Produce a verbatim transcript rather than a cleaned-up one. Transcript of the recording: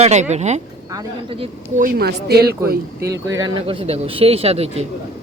টাইপের। হ্যাঁ, আর এখানটা যে কই মাছ, তেল কই, তেল কই রান্না করছে, দেখো সেই স্বাদ হয়েছে।